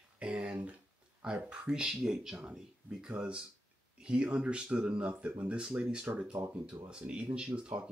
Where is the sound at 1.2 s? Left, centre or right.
Centre.